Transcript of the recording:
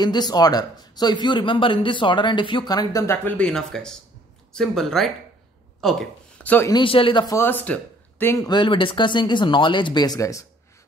In this order. So if you remember in this order and if you connect them, that will be enough, guys. Simple, right? Okay. So initially the first thing we will be discussing is knowledge base, guys.